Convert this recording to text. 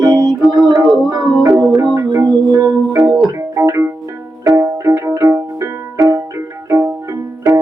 গো।